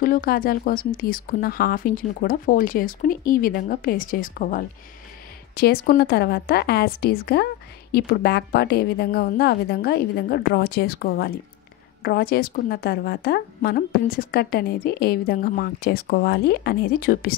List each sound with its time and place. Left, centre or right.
0.0 s a woman's voice: left